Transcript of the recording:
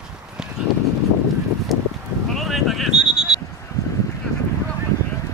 Panowie, tak jest.